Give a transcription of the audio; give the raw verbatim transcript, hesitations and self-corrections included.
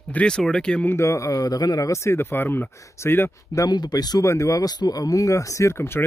درې سوه ډکې مونږ د دغه نه راغستې، د فارم نه، صحیح ده. دا مونږ په پیسو باندې واغستو او مونږ سیر کم چړی.